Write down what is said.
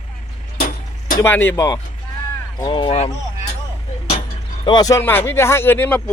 อยู่บ้านนี่บ่ โอ้ครับ แต่ว่าส่วนมากมีแต่ห้างอื่นนี่มาปลูก